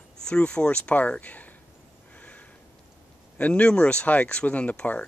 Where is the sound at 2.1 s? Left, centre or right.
Left.